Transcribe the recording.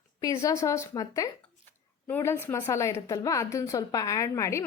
Pizza sauce ಮತ್ತು noodles masala ಇರುತ್ತಲ್ವ, ಅದನ್ನು ಸ್ವಲ್ಪ ಆ್ಯಡ್ ಮಾಡಿ.